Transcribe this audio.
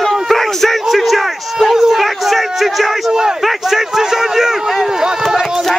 Back centre, Jace! Back centre, Jace! Back centre's on you!